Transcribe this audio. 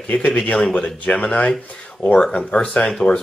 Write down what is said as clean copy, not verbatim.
You could be dealing with a Gemini or an Earth sign, Taurus,